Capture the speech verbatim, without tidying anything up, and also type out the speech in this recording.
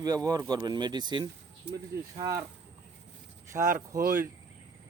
ব্যবহার করবেন medicine? Medicine সার, সার, খৈল।